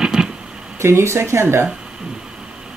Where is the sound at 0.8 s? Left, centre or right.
Right.